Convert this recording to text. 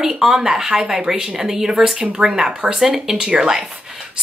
On that high vibration, and the universe can bring that person into your life.